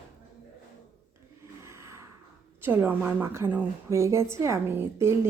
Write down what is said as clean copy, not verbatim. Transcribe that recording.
চলো, আমার মাখানো হয়ে গেছে। আমি তেল।